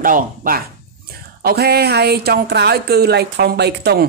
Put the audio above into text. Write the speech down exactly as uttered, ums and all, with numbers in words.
ដងបាទ។ OK ហើយចុងក្រោយគឺលេខធំបីខ្ទង់។